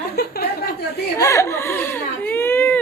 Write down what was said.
แต่ไปเจอที่มันบ่คุยนะ